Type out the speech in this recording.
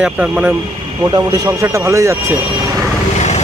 আপনার মানে মোটামুটি সংসারটা ভালোই যাচ্ছে।